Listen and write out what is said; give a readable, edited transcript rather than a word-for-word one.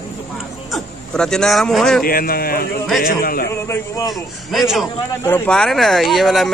Pero atiendan a la mujer. Atiéndanla. Pero párenla y llévenla.